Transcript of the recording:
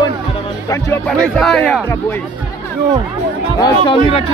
Can't you operate the camera, boy? No.